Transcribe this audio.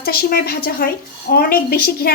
কাঁচা সিমাই ভাজা হয়, অনেক বেশি ঘ্রাণ।